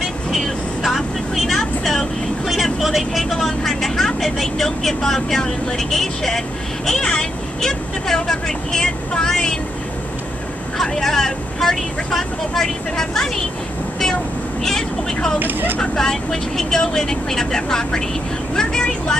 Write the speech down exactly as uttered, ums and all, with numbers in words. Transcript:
To stop the cleanup. So cleanups, while they take a long time to happen, they don't get bogged down in litigation. And if the federal government can't find uh, parties, responsible parties that have money, there is what we call the Superfund, which can go in and clean up that property. We're very lucky.